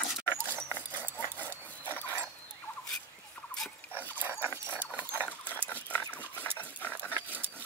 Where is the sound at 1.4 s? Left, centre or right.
Left.